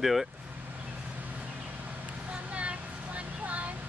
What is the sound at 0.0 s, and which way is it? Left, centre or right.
Speech, centre.